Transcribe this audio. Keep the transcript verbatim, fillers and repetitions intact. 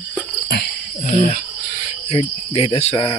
Uh, Lord, guide us sa.